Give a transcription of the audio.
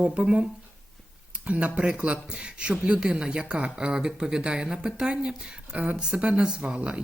Робимо, наприклад, щоб людина, яка відповідає на питання, себе назвала.